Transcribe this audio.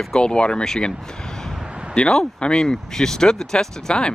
Of Goldwater, Michigan. You know, I mean, she stood the test of time.